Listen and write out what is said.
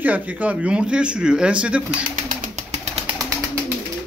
Erkek abi yumurtaya sürüyor. Ensede kuş.